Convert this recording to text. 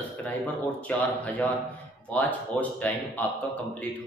Subscriber और 4000 watch host time आपका complete.